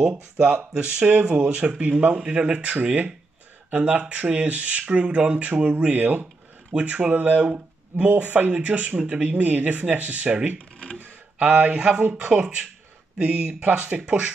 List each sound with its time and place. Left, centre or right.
0.0 s speech: right
5.9 s speech: right
8.5 s speech: right
9.4 s speech: right
10.6 s speech: left
11.3 s speech: right
11.7 s speech: right